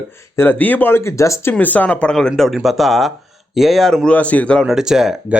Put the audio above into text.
இதில் தீபாவளிக்கு just miss ஆன படங்கள் ரெண்டு அப்படின்னு பார்த்தா, ஏஆர் முருகதாஸ் இயக்கத்தில் நடித்த.